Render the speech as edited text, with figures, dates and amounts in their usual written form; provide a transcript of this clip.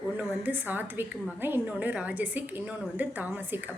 ஒன்று வந்து சாத்விக்கும்பாங்க, இன்னொன்று ராஜசிக், இன்னொன்று வந்து தாமசிக்.